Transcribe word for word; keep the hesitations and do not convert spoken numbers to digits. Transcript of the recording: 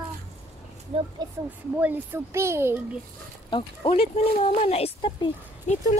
Look, it's so small, it's so big. Oh, ulit mo ni Mama, na-stop eh. Dito.